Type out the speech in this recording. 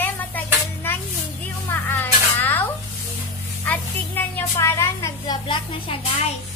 Matagal nang hindi umaaraw. At tignan nyo, parang nagbla-black na siya, guys.